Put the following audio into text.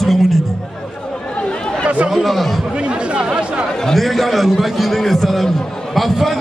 Bango nini? Voilà. Ndenge kaka nalobaki, ndenge esalami bafani.